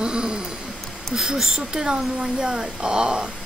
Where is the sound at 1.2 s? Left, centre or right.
Centre.